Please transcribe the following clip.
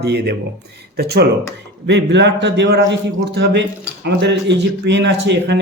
দিয়ে দেব। তা চলো, ব্লাডটা দেওয়ার আগে কি করতে হবে, আমাদের এই যে পেন আছে এখানে।